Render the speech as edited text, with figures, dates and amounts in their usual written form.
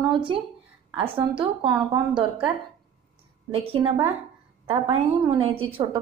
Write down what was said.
ବନାଉଛି। ଆସନ୍ତୁ, କ'ଣ କ'ଣ ଦରକାର ଦେଖିନେବା। ତା ପାଇଁ ମୁଁ ନେଇଛି ଛୋଟ।